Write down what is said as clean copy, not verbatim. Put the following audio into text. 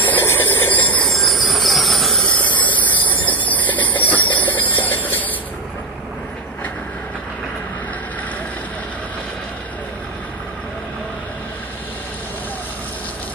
(no speech)